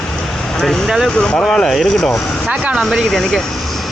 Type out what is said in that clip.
இந்த அளவுக்கு ரொம்ப பரவாயில்ல, இருக்கட்டும். ஷாக்கான மாதிரி இருக்குது எனக்கு.